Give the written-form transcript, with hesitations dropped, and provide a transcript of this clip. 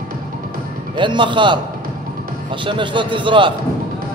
אין מחר, השמש לא תזרח.